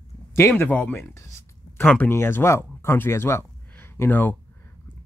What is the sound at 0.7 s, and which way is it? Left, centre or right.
Speech, centre.